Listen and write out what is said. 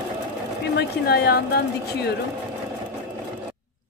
Bir makine ayağından dikiyorum.